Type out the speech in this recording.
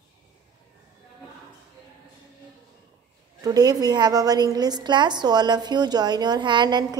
Today we have our English class, so all of you join your hand and